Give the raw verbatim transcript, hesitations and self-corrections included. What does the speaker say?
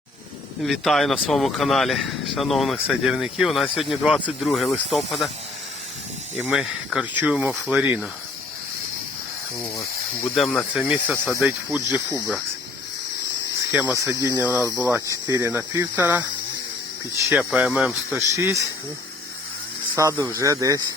Вітаю на своєму каналі шановних садівників. У нас сьогодні двадцять друге листопада і ми корчуємо флоріну. От. Будемо на це місце садити Fuji Fubrax. Схема садіння у нас була чотири на півтора, підщепа М М сто шість. Саду вже десь.